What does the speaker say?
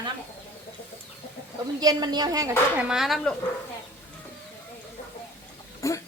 ตัวมันเย็นมันเหนียวแห้งกับจกให้มาน้ำลูก